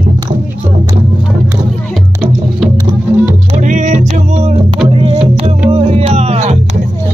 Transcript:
ବୁଢ଼ୀ ଝୁମୁର, ବୁଢ଼ୀ ଝୁମୁରିଆ।